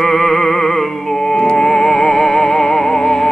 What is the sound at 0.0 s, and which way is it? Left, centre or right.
Music, centre.